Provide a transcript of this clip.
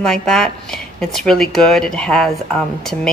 Like that. It's really good. It has tomatoes.